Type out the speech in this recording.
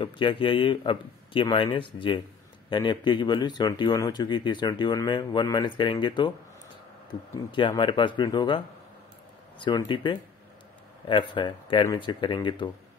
अब क्या किया ये, अब के माइनस जे, यानी अब के की वैल्यू 71 हो चुकी थी। 71 में 1 माइनस करेंगे तो क्या हमारे पास प्रिंट होगा, 70 पे एफ है, कैर में चेक करेंगे तो।